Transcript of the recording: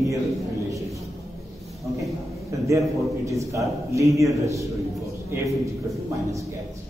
Linear relationship. Okay, so therefore it is called linear restoring force. F is equal to minus Kx.